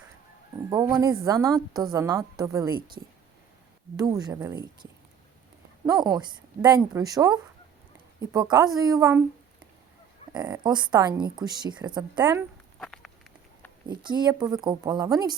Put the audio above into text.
Бо вони занадто-занадто великі. Дуже великі. Ну ось, день пройшов і показую вам останні кущі хризантем, які я повикопувала. Вони всі